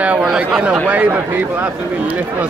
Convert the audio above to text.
We're like in a wave of people absolutely lifting us.